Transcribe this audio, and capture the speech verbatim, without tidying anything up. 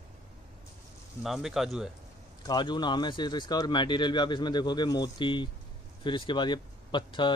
नाम भी काजू है। काजू नाम है सिर्फ इसका। और मटेरियल भी आप इसमें देखोगे मोती, फिर इसके बाद ये पत्थर।